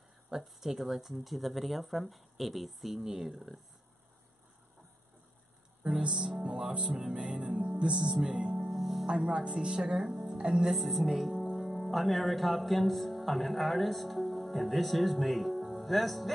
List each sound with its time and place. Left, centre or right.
0.3 s speech: centre
5.9 s music: centre
7.5 s music: right
8.7 s music: centre
9.0 s speech: right
10.8 s speech: centre
11.5 s music: centre
11.9 s speech: centre